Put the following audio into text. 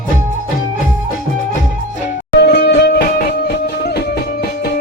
(no speech)